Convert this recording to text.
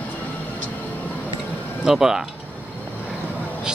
Опа!